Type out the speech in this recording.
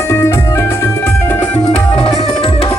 (no speech)